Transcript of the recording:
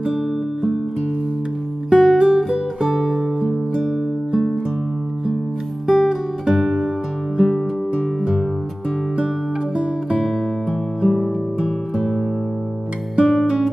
(no speech)